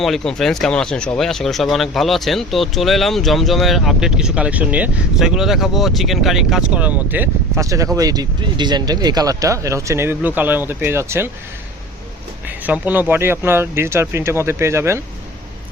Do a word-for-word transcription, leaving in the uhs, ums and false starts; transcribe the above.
আলাইকুম ফ্রেন্ডস, কেমন আছেন সবাই? আশা করি সবাই অনেক ভালো আছেন। তো চলে এলাম জমজমের আপডেট কিছু কালেকশন নিয়ে। তো এগুলো দেখাবো চিকেন কারি কাজ করার মধ্যে। ফার্স্টে দেখাবো এই ডিজাইনটা, এই কালারটা, এটা হচ্ছে নেভি ব্লু কালারের মধ্যে পেয়ে যাচ্ছেন। সম্পূর্ণ বডি আপনার ডিজিটাল প্রিন্টের মধ্যে পেয়ে যাবেন।